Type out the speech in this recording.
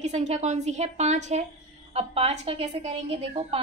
की संख्या कौन सी है, 5 है। अब 5 का कैसे करेंगे, देखो।